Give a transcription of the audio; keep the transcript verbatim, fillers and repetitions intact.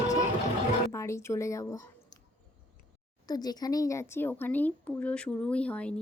এবার বাড়ি চলে যাব। তো যেখানেই যাচ্ছি ওখানেই পুজো শুরুই হয়নি।